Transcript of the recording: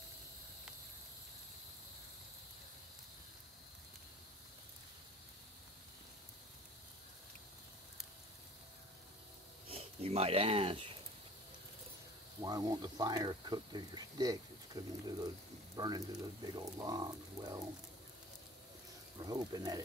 You might ask, why won't the fire cook through your sticks? It's cooking through those, burning through those big old logs. Well, we're hoping that